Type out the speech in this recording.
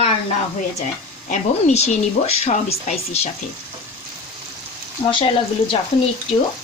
না হয়ে যায়, এবং মিশিয়ে নিব সব স্পাইসির সাথে। মশলাগুলো যখনই একটু